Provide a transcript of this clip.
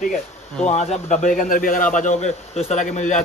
ठीक है, तो वहाँ से आप डब्बे के अंदर भी अगर आप आ जाओगे तो इस तरह के मिल जाते।